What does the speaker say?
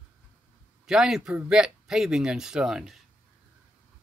Johnny Prevette Paving and Sons.